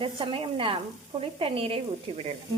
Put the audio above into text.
இந்த சமயம் நாம் புளித்தண்ணீரை ஊற்றிவிடலாம்.